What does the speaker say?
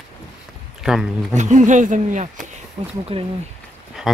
Kam idemo? Ne znam ni ja. Kud smo krenuli.